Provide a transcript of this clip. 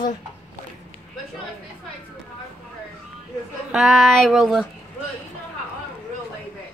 But you know, it's probably too hard for her. Hi, Rover. But you know how I'm real laid back.